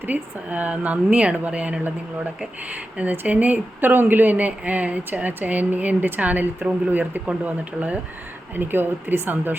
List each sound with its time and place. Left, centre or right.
0.0 s speech: right
8.5 s speech: right